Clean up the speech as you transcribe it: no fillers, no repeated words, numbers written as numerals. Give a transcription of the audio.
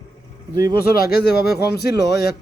2 বছর আগে যেভাবে কম ছিল, এক।